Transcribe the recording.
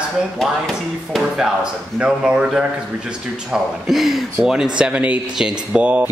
YT4000. No mower deck because we just do towing. 1 7/8 inch ball.